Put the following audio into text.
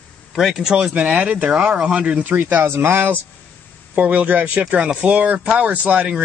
Brake controller's been added. There are 103,000 miles. Four-wheel drive shifter on the floor. Power sliding.